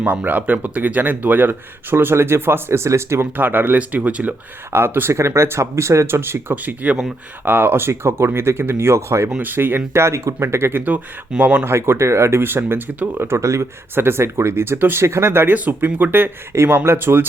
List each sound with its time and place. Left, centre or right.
0.0 s speech: right
3.3 s speech: right
4.7 s speech: right
9.4 s speech: right
11.6 s speech: right
13.9 s speech: right
16.5 s speech: right